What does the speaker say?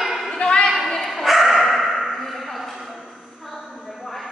You know what? I'm gonna help you. I'm gonna help you. Help me.